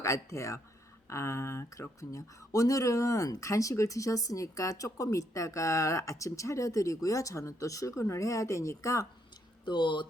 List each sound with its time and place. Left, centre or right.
0.0 s a woman's voice: left